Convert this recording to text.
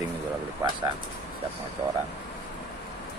Juga lagi dipasang, siap pengecoran.